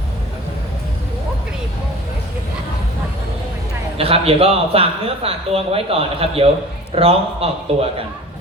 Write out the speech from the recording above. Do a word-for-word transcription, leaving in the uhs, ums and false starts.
นะครับ เดี๋ยวก็ฝากเนื้อฝากตัวกันไว้ก่อนนะครับ เดี๋ยวร้องออกตัวกัน